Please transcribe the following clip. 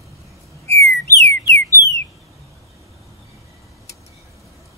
(no speech)